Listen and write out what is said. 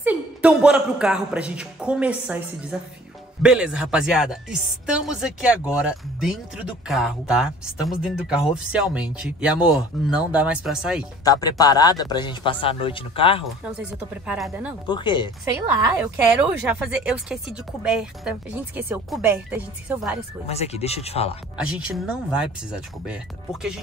Sim. Então bora pro carro pra gente começar esse desafio. Beleza, rapaziada, estamos aqui agora dentro do carro, tá? Estamos dentro do carro oficialmente. E, amor, não dá mais pra sair. Tá preparada pra gente passar a noite no carro? Não sei se eu tô preparada, não. Por quê? Sei lá, eu quero já fazer... Eu esqueci de coberta. A gente esqueceu coberta, a gente esqueceu várias coisas. Mas aqui, deixa eu te falar. A gente não vai precisar de coberta, porque a gente